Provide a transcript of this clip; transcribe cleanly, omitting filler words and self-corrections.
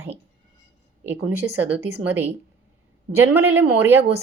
आहे. 1937मध्ये जन्मलेले मोरया.